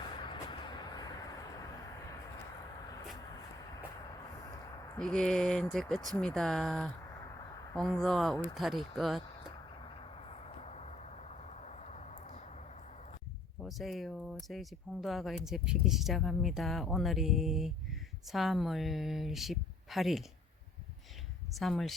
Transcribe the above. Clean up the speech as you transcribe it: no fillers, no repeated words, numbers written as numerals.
이게 이제 끝입니다. 홍도화 울타리 끝. 보세요. 저희 집 홍도화가 이제 피기 시작합니다. 오늘이 3월 18일. 3월